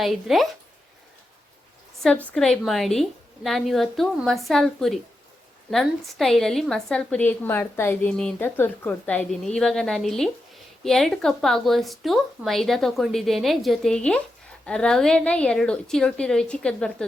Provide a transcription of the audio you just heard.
ಇದ್ದರೆ ಸಬ್ಸ್ಕ್ರೈಬ್ ಮಾಡಿ. ನಾನಿವತ್ತು ಮಸಾಲೆ ಪುರಿ ನನ್ನ ಸ್ಟೈಲಲ್ಲಿ ಮಸಾಲೆ ಪುರಿ ಹೇಗೆ ಮಾಡ್ತಾ ಇದ್ದೀನಿ ಅಂತ ತೋರಿಸ್ಕೊಡ್ತಾ ಇದ್ದೀನಿ. ಇವಾಗ ನಾನಿಲ್ಲಿ 2 ಕಪ್ ಆಗುವಷ್ಟು ಮೈದಾ ತೊಗೊಂಡಿದ್ದೇನೆ. ಜೊತೆಗೆ ರವೆನ 2 ಚಿರೋಟಿ ರವೆ ಚಿಕ್ಕದು ಬರ್ತದೆ.